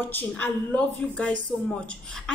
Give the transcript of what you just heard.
Watching. I love you guys so much.